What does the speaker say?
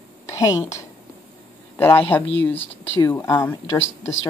Paint that I have used to distress.